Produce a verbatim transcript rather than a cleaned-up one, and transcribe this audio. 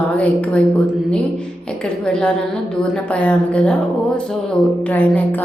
బాగా ఎక్కువైపోతుంది. ఎక్కడికి వెళ్ళాలన్నా దూర ప్రయాణం కదా, ఓ సో ట్రైన్ ఎక్కాలి.